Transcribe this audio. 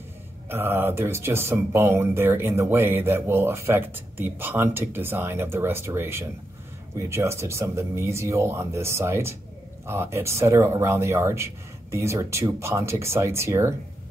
There's just some bone there in the way that will affect the pontic design of the restoration. We adjusted some of the mesial on this site, et cetera, around the arch. These are two pontic sites here.